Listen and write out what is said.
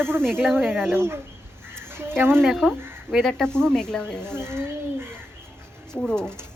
পুরো মেঘলা হয়ে গেল। কেমন দেখো ওয়েদারটা পুরো মেঘলা হয়ে গেল পুরো।